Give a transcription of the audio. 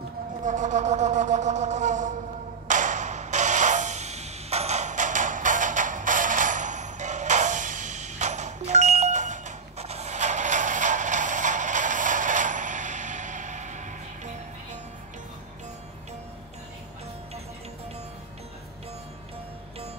(no speech)